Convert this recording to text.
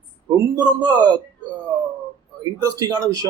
ரொம்ப ரொம்ப இன்ட்ரெஸ்டிங்கான விஷயம்.